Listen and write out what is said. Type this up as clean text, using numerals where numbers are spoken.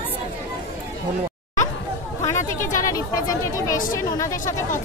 থানা থেকে যারা রিপ্রেজেন্টেটিভ এসছেন ওনাদের সাথে কথা।